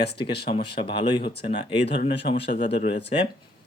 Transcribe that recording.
গ্যাস্ট্রিকের সমস্যা ভালোই হচ্ছে না, এই ধরনের সমস্যা যাদের রয়েছে।